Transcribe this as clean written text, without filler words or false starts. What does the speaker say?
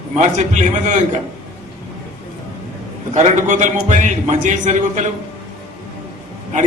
మార్చి April ఏమవుతుందో ఇంకా. Current కోతలు మోపోయినాయి, మంచినీళ్ళు సరిపోతలేవు.